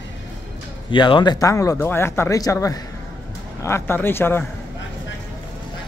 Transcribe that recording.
¿Y a dónde están los dos? Allá está Richard, ¿ves? Allá está Richard, ¿ves?